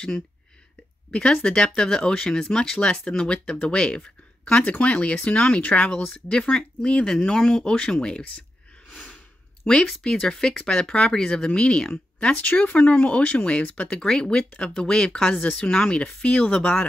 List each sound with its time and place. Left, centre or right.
1.1 s speech: centre
5.6 s speech: left
9.6 s speech: left
13.9 s speech: centre